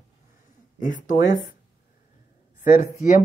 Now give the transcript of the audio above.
Esto es ser 100.